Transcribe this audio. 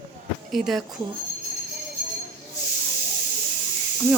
এই দেখো, আমি।